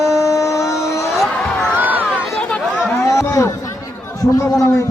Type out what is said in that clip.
সম্ভাবনা।